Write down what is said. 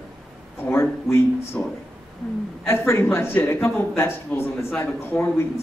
Corn, wheat, soy. That's pretty much it. A couple of vegetables on the side, but corn, wheat, and